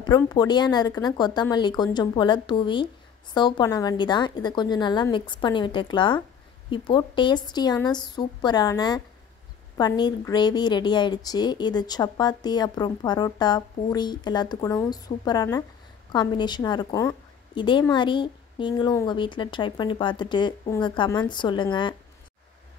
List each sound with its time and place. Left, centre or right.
0.0 s a woman's voice: centre